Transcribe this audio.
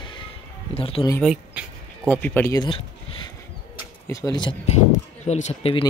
इधर तो नहीं भाई, कॉपी पड़ी है इधर, इस वाली छत पे, इस वाली छत पे भी नहीं।